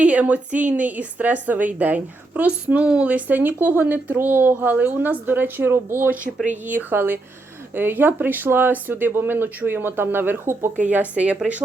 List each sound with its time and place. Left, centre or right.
0.0 s speech: right
6.4 s speech: right
6.9 s speech: right
11.1 s speech: right